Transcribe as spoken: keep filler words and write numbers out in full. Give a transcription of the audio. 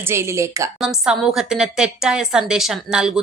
ജയിലിലേക്ക്. സമൂഹത്തിന് തെറ്റായ സന്ദേശം നൽകുന്നു.